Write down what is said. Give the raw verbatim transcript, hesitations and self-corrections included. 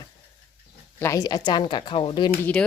หลายอาจารย์กับเขาเดินดีเด้อ